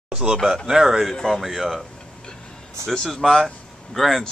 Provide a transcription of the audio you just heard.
Us a little bit, narrate it for me. This is my grandson.